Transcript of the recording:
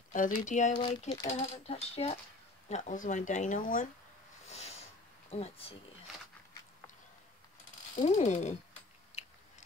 Other DIY kit that I haven't touched yet. That was my dino one. Let's see.